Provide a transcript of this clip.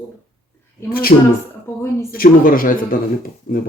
І ми В чому? зараз повинні В чому виражається дана